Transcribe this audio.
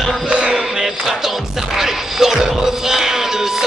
Un peu, mais pas tant que ça. Allez, dans le refrain de.